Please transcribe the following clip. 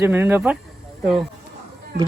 Main ব্যাপার। তো।